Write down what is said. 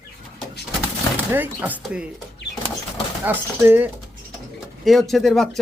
এই আস্তে আস্তে, এই হচ্ছে এদের বাচ্চা।